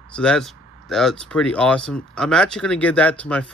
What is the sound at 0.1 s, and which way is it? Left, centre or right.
Speech, centre.